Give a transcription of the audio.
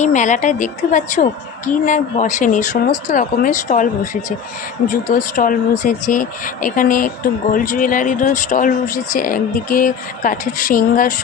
এই মেলাটায় দেখতে পাচ্ছ কি না বসেনি, সমস্ত রকমের স্টল বসেছে। জুতোর স্টল বসেছে, এখানে একটু গোল্ড জুয়েলারিরও স্টল বসেছে, একদিকে কাঠের সিংহাসন।